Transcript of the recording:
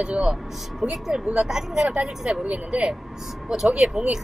그래서 고객들 몰라 따진 사람 따질지 잘 모르겠는데 뭐 저기에 봉이.